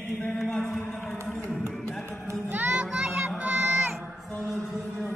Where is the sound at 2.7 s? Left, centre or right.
Centre.